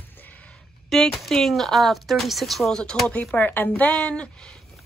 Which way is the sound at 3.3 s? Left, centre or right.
Left.